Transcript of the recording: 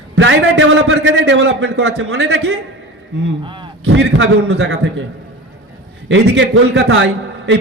Private ডেভেলপারকে দিয়ে development করাচ্ছে, মানেটা কি? ক্ষীর খাবে অন্য জায়গা থেকে। এইদিকে কলকাতায় এই।